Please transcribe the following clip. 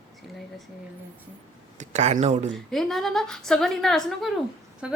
शिलाई कशी गेली याची? ते काढणं ओढून. ए ना ना ना, सगळं निघणार, असं नको करू. सगळं.